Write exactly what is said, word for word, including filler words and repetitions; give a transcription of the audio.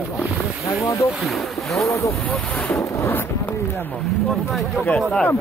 Megvan a doki? De hol a doki? Hát így nem van.